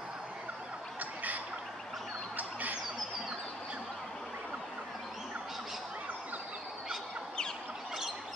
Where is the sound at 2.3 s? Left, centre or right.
Right.